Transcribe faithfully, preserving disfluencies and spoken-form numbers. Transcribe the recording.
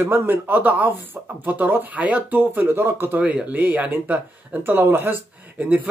من أضعف فترات حياته في الإدارة القطرية. ليه؟ يعني انت انت لو لاحظت ان.